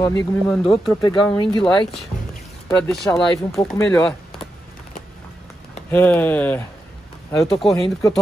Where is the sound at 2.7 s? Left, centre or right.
Centre.